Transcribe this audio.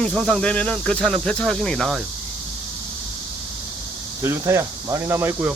손상되면은 그 차는 폐차하시는 게 나아요. 전륜 타이어 많이 남아있고요.